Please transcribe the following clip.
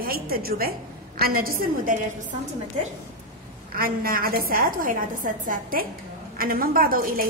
هاي التجربة عندنا جسر مدرج بالسنتيمتر، عندنا عدسات وهي العدسات ثابتة، عندنا منبع ضوئي.